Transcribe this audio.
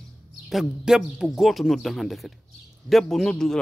Ta debbo gooto noddan hannde kadi. Debbo nodduɗo.